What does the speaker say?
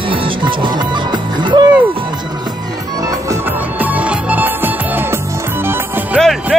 Gel.